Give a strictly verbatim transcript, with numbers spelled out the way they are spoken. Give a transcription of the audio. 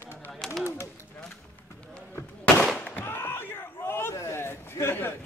Oh, you're all dead!